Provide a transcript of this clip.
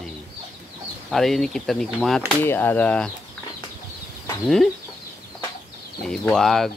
Hari ini kita nikmati ada Ibu.